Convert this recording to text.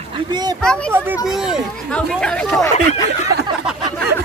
Bibi, Pongko, Bibi! Pongko!